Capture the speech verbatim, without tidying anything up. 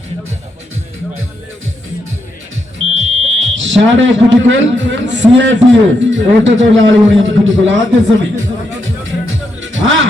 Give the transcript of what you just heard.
Shadow Kuttikol, C I T U ഓട്ടത്തൊഴിലാളി union Kuttikol. ആദ്യ semi. ആ.